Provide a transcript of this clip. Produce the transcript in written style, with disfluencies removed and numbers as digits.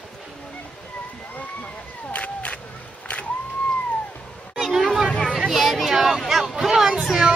Yeah, they are. Come on, Sue.